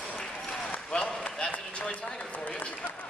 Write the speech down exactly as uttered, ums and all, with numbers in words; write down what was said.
Well, that's a Detroit Tiger for you.